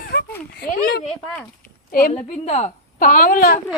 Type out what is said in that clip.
ఏం పాములా?